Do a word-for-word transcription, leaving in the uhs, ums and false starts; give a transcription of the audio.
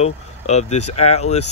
Of this Atlas.